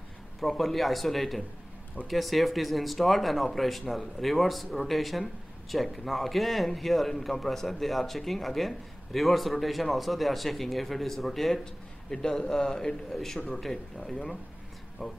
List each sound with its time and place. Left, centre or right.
0.4 s a man's voice: centre
11.6 s a man's voice: centre